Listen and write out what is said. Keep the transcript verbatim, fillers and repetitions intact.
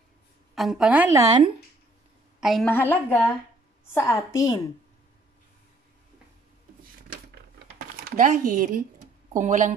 Ang pangalan ay mahalaga sa atin. Dahil kung walang